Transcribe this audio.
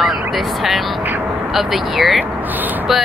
This time of the year. But